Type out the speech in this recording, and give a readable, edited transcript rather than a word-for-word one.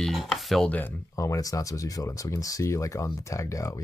Filled in on when it's not supposed to be filled in. So we can see like on the tagged out, we